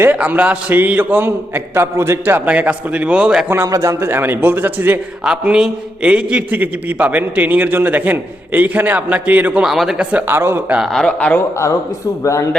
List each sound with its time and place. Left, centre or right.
0.0 s a man's voice: right
2.5 s a man's voice: centre
3.7 s a man's voice: right
4.0 s a man's voice: right
5.2 s a man's voice: centre
9.6 s speech: centre
10.2 s a man's voice: right
10.8 s speech: centre
11.0 s a man's voice: centre
12.2 s speech: left